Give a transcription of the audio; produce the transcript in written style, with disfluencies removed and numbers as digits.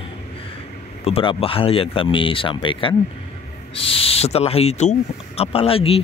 Beberapa hal yang kami sampaikan. Setelah itu, apalagi?